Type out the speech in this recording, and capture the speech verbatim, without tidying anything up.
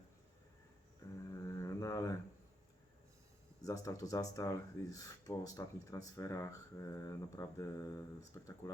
No ale Zastal to Zastal. Po ostatnich transferach naprawdę spektakularnie.